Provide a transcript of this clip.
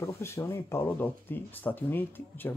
Professioni Paolo Dotti, Stati Uniti, Germania.